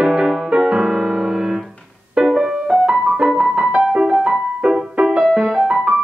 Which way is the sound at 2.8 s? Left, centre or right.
Centre.